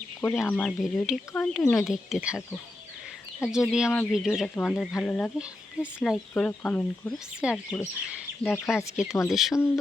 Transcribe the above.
করে আমার ভিডিওটি কন্টিনিউ দেখতে থাকো। আর যদি আমার ভিডিওটা তোমাদের ভালো লাগে, প্লিজ লাইক করো, কমেন্ট করো, শেয়ার করো। দেখো আজকে তোমাদের সুন্দর।